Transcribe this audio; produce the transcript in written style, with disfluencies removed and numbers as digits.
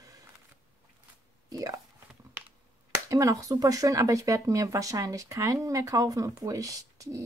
Ja. Immer noch super schön, aber ich werde mir wahrscheinlich keinen mehr kaufen, obwohl ich die